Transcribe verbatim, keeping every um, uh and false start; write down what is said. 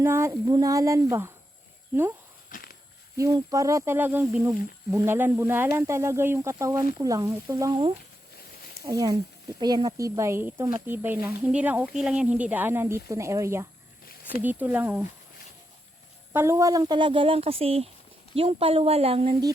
Bunalan ba? No? Yung para talagang binubunalan-bunalan talaga yung katawan ko lang. Ito lang oh. Ayan, di pa yan matibay. Ito matibay na. Hindi lang, okay lang yan. Hindi daanan dito na area. So dito lang oh. Paluwa lang talaga lang kasi yung paluwa lang nandito.